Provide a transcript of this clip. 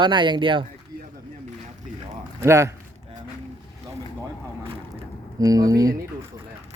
อหน้าอย่างเดียว แต่เกียร์แบบเนี้ยมีครับ4 ล้ออะ เหรอ แต่มันเรามันร้อยเผามาหนักไม่ได้ อืม พี่อันนี้ดูดสุดเลยอะ